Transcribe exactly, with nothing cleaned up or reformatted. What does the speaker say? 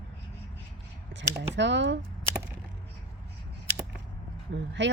잘라서 어, 하여.